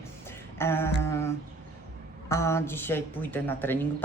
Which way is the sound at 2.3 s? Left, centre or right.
Centre.